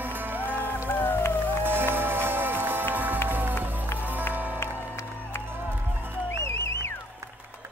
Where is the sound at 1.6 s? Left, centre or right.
Right.